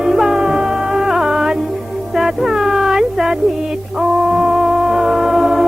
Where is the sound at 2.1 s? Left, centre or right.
Centre.